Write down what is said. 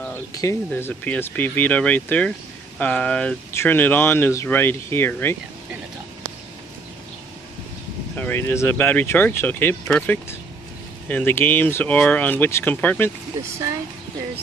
Okay, there's a PSP Vita right there. Turn it on is right here, right? Yeah, in the top. All right, there's a battery charge. Okay, perfect. And the games are on which compartment? This side, there's